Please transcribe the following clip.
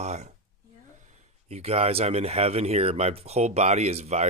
Yep. You guys, I'm in heaven here. My whole body is vibrating.